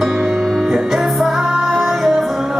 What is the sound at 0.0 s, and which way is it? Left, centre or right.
Music, centre.